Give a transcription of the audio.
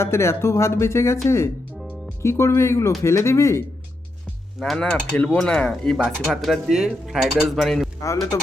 রাতের এত ভাত বেঁচে গেছে, কি করবে এগুলো, ফেলে দিবি? না না, ফেলবো না, এই বাসি ভাতটা দিয়ে ফ্রাইড রাইস বানিয়ে নেবো। তাহলে তো।